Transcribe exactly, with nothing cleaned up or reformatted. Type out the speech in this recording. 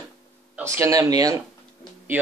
Jag ska nämligen